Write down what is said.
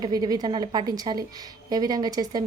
విధి విధానాలు పాటించాలి, ఏ విధంగా చేస్తే.